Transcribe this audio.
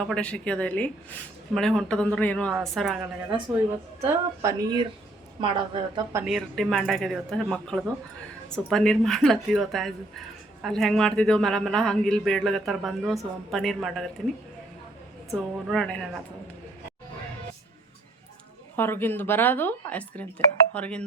ಸಿಕ್ಕಾಪಟ್ಟೆ ಶೆಕೆ ಅದ ಇಲ್ಲಿ. ಮಳೆ ಹೊಂಟದಂದ್ರೂ ಏನೂ ಅಸರ್ ಆಗಲ್ಲ. ಸೊ ಇವತ್ತು ಪನ್ನೀರ್ ಮಾಡೋದು ಇವತ್ತು. ಪನ್ನೀರ್ ಡಿಮ್ಯಾಂಡ್ ಆಗ್ಯದ ಇವತ್ತು ಮಕ್ಕಳದು. ಸೊ ಪನ್ನೀರ್ ಮಾಡ್ಲತ್ತೀವಿ ಇವತ್ತು. ಆ್ಯಸ್ ಅಲ್ಲಿ ಹೆಂಗೆ ಮಾಡ್ತಿದ್ದೇವೆ ಮೆಲ ಮೆಲ, ಹಂಗೆ ಇಲ್ಲಿ ಬೇಡ್ಲಗತ್ತಾರ ಬಂದು. ಸೊ ಪನ್ನೀರ್ ಮಾಡ್ಲಾಕತ್ತೀನಿ. ಸೊ ನೋಡೋಣ ಏನೇನಾಗ್ತದ. ಹೊರಗಿಂದ ಬರೋದು, ಐಸ್ ಕ್ರೀಮ್ ತಿನ್ನೋದು ಹೊರಗಿಂದ.